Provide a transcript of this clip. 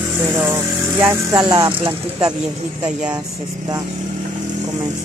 Pero ya está la plantita viejita, ya se está comenzando.